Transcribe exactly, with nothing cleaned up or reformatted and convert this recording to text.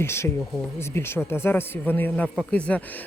Більше його збільшувати. А зараз вони навпаки за.